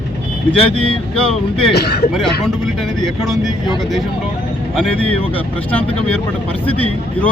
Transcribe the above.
నిజాయితీగా ఉంటే మరి అకౌంటబిలిటీ అనేది ఎక్కడ ఉంది ఈ యొక్క దేశంలో అనేది ఒక ప్రశ్నార్థకం ఏర్పడే పరిస్థితి ఈరోజు.